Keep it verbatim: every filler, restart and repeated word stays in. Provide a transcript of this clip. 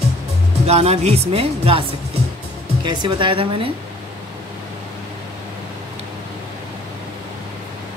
गाना भी इसमें गा सकते हैं। कैसे बताया था मैंने?